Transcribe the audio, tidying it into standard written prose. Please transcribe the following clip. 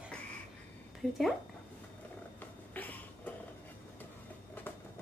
Perché?